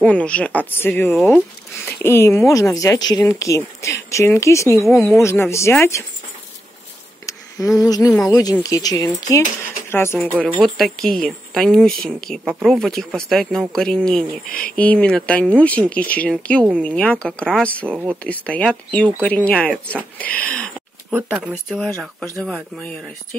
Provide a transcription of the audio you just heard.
Он уже отцвел, и можно взять черенки. Черенки с него можно взять, но нужны молоденькие черенки, сразу вам говорю, вот такие, тонюсенькие, попробовать их поставить на укоренение. И именно тонюсенькие черенки у меня как раз вот и стоят и укореняются. Вот так на стеллажах поживают мои растения.